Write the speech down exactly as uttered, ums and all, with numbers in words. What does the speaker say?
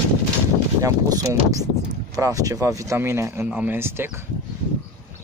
I-am pus un praf, ceva vitamine în amestec.